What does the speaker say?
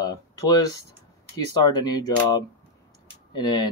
Twist, he started a new job, and then